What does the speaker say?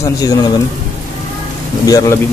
Sih teman-teman, biar lebih.